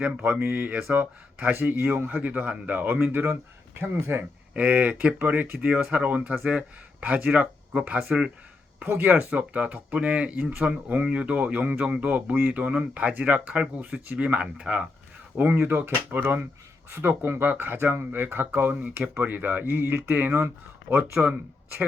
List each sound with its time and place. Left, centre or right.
0.0 s speech: right
4.5 s speech: right
7.3 s speech: centre
8.9 s speech: right; by 14.8 s centre
15.4 s speech: right
21.2 s speech: centre